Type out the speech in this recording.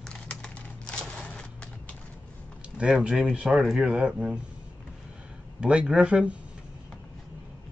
Damn, Jamie, sorry to hear that, man. Blake Griffin.